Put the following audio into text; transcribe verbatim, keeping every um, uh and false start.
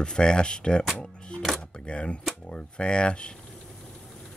Fast, oh, stop again, forward fast.